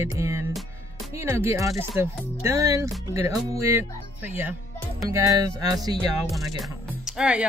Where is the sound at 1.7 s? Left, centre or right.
Centre.